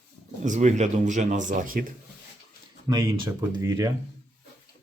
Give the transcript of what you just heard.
З виглядом вже на захід, на інше подвір'я.